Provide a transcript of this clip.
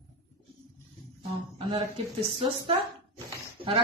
اهو أنا ركبت السوسته.